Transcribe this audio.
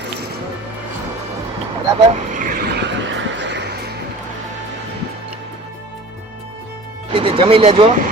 બરાબર, જમી લેજો.